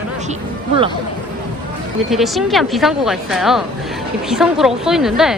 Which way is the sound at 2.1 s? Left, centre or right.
Centre.